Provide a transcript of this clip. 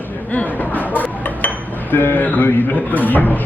그때 그 일을 했던 이유.